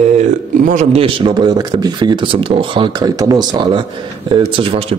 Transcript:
Może mniejszy, no bo jednak te Big Figi to są do Hulka i Thanosa, ale coś właśnie.